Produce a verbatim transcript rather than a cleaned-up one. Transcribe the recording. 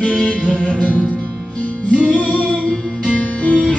Vous.